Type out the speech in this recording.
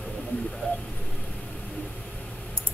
One of your crafting tables.